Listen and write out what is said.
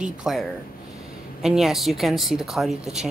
Player. And yes, you can see the Cloudy the